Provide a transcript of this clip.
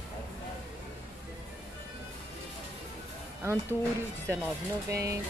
Antúrio, R$19,90.